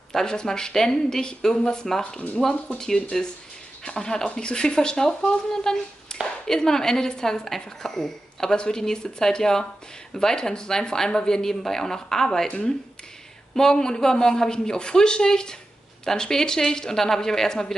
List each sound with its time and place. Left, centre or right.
0.1 s speech: centre
6.1 s a sound: centre
6.4 s speech: centre